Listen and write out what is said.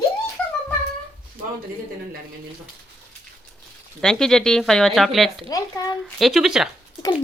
బాగుంటుంది, ఇదే తినండి, మేము తింటాం. Thank you Jatti for your chocolate. Welcome. ఏ చూపించరా. ఇక్కడ.